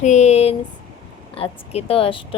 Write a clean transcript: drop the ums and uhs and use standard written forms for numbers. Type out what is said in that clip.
Friends, আজকে তো।